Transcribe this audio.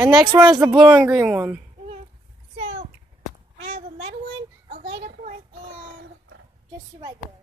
And next one is the blue and green one. So I have a metal one, a light up one, and just a regular.